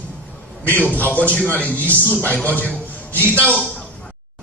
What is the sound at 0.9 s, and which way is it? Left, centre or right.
A man's voice, left.